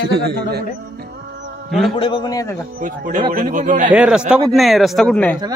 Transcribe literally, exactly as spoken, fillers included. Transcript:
थोडं पुढे, थोडं पुढे बघून यायचं का? पुढे पुढे बघून. हे रस्ता कुठं नाही, रस्ता कुठं नाही?